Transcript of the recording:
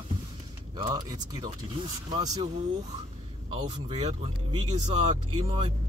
Ja, jetzt geht auch die Luftmasse hoch auf den Wert und wie gesagt, immer.